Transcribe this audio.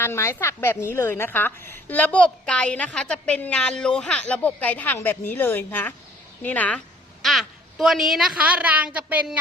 านไม้สักแบบนี้เลยนะคะ ระบบไกนะคะจะเป็นงานโลหะระบบไกถังแบบนี้เลยนะ นี่นะอ่ะตัวนี้นะคะรางจะเป็น